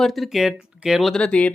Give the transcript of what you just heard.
കാര്യത്തിൽ കേരളത്തിലെ തിയേറ്റർ.